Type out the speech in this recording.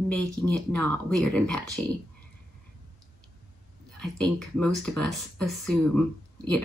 Making it not weird and patchy. I think most of us assume,